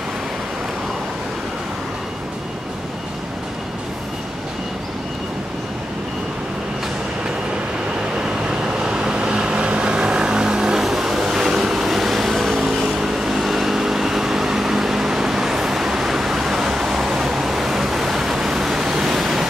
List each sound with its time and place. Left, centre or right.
8.2 s vehicle: centre